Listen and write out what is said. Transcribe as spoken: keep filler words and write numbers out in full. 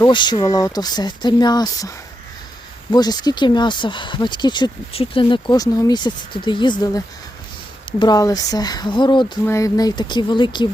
Вирощувала ото все, те м'ясо. Боже, скільки м'яса. Батьки чуть, чуть ли не кожного місяця туди їздили, брали все. Город в неї, в неї такий великий.